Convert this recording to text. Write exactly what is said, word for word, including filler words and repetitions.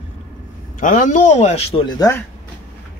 Она новая, что ли, да?